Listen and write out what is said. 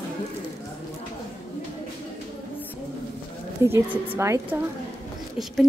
Hier geht's jetzt weiter. Ich bin